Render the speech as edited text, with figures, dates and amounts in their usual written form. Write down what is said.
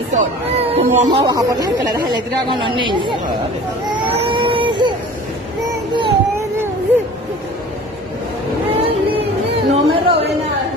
¿Cómo vamos a bajar por las escaleras eléctricas con los niños? No me robé nada.